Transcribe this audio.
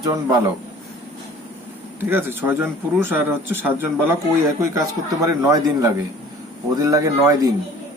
জন বালক, ঠিক আছে, 6 জন পুরুষ আর হচ্ছে 7 জন বালক ওই একই কাজ করতে পারে 9 দিন লাগে, ওদের লাগে 9 দিন।